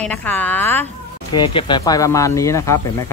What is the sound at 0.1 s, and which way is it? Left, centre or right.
Speech, centre.